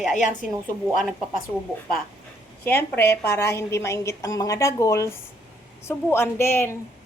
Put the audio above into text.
Ayan, sinusubuan, nagpapasubo pa. Siyempre, para hindi mainggit ang mga dagols, subuan din.